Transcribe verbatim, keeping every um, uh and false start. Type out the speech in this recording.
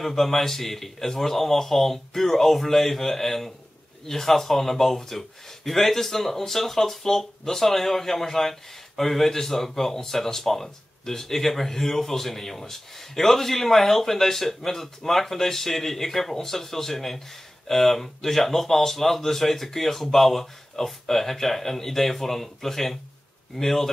Bij mijn serie. Het wordt allemaal gewoon puur overleven en je gaat gewoon naar boven toe. Wie weet is het een ontzettend grote flop. Dat zou dan heel erg jammer zijn. Maar wie weet is het ook wel ontzettend spannend. Dus ik heb er heel veel zin in, jongens. Ik hoop dat jullie mij helpen in deze, met het maken van deze serie. Ik heb er ontzettend veel zin in. Um, dus ja, nogmaals, laat het dus weten. Kun je goed bouwen? Of uh, heb jij een idee voor een plugin? Mail.